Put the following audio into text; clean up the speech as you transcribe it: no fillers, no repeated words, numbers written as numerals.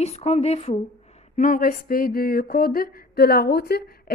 Comme des fous. Non-respect du code de la route.